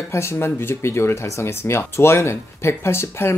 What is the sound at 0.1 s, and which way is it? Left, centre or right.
Speech, left.